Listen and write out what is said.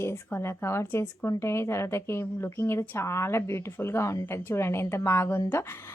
చేసుకోవాలి. కవర్ చేసుకుంటే తర్వాతకి లుకింగ్ అయితే చాలా బ్యూటిఫుల్గా ఉంటుంది. చూడండి ఎంత బాగుందో.